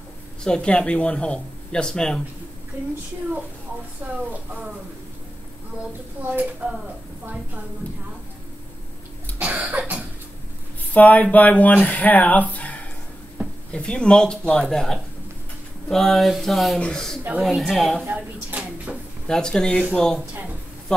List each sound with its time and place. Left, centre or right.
0.4 s speech: centre
2.7 s speech: right
4.1 s speech: right
6.2 s speech: right
7.8 s speech: left
9.4 s cough: right
9.8 s cough: right
10.9 s speech: left; by 18.0 s centre
18.1 s speech: right
19.2 s speech: centre